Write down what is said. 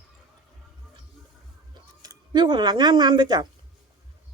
วิวข้างหลังงามๆ เลยจ้ะ